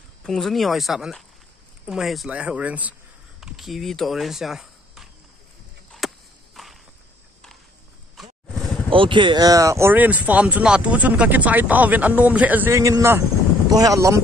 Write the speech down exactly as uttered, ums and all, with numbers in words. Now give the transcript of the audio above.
Phung zani hoi sap an uma he lai orange kiwi to orange ya. Okay, uh, orange farm chu na tu chun ka ki chai ta ven anom le zing in na to ha lam.